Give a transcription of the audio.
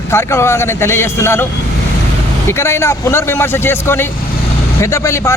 కార్యక్రమంగా నేను తెలియజేస్తున్నాను. ఇకనైనా పునర్విమర్శ చేసుకొని పెద్దపల్లి.